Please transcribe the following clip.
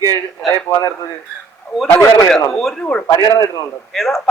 ഇടയിൽ പോകാൻ നേരത്തെ ഒരു ഒരു കുഴപ്പമില്ല, ഒരു കുഴപ്പമില്ല. പരിഗണന കിട്ടുന്നുണ്ടോ? ഏതാ?